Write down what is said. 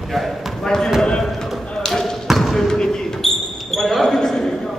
Okay? Like you.